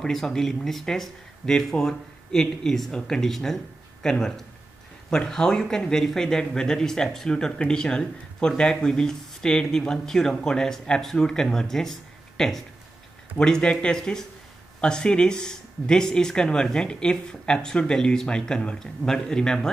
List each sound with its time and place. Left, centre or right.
0.0 s speech: centre
13.4 s speech: centre